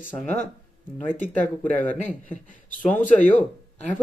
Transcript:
सँग नैतिकताको कुरा गर्ने? सुहाउँछ यो? आफै।